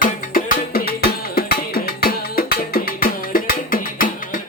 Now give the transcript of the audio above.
நன்னே நானே நன்னா தன்னே நானே.